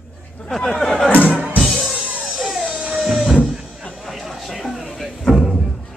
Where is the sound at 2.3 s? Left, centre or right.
Centre.